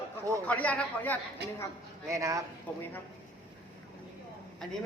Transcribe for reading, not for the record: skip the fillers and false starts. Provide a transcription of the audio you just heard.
ขออนุญาตครับขออนุญาตอันนึงครับ นี่นะครับ ผมเองครับ อันนี้